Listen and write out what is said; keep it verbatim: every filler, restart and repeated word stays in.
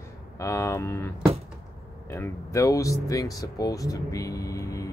Um, and those things supposed to be.